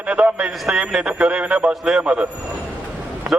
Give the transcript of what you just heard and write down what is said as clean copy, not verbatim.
Neden mecliste yemin edip görevine başlayamadı?